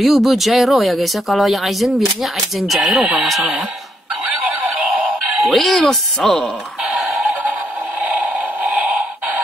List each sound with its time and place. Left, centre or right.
0.0 s speech: centre
3.0 s speech: centre
5.4 s speech: centre
7.1 s music: right